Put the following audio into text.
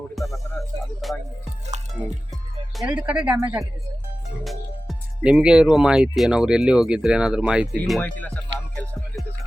ಹೊಡಿತಾರಲ್ಲ sir, ಅದೇ ಥರ ಆಗಿದೆ. ಎರಡು ಕಡೆ ಡ್ಯಾಮೇಜ್ ಆಗಿದೆ ಸರ್. ನಿಮಗೆ ಇರುವ ಮಾಹಿತಿ ಏನು? ಅವ್ರು ಎಲ್ಲಿ ಹೋಗಿದ್ರು, ಏನಾದರೂ ಮಾಹಿತಿ ಇದೆಯಾ? ಏನು ಮಾಹಿತಿ ಇಲ್ಲ ಸರ್, ನಾನು ಕೆಲಸ ಮೇಲೆ ಇದ್ದೆ ಸರ್.